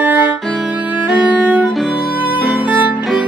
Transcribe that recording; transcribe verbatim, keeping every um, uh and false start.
(no speech)